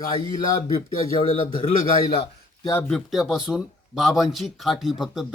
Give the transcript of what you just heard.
गाईला बिबट्या ज्या वेळेला धरलं गाईला, त्या बिबट्यापासून बाबांची खाट ही फक्त.